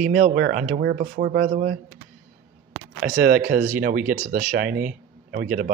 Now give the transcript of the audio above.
Female wear underwear before, by the way? I say that because, you know, we get to the shiny and we get a